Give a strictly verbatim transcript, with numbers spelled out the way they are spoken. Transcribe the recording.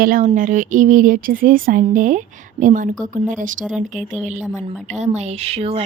ఎలా ఉన్నారు? ఈ వీడియో వచ్చేసి సండే మేము అనుకోకుండా రెస్టారెంట్కి అయితే వెళ్ళామన్నమాట. మా యశు.